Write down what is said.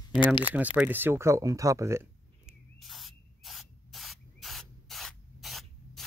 And I'm just going to spray the seal coat on top of it.